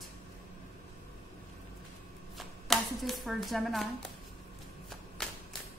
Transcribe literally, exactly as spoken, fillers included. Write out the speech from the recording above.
Messages for Gemini.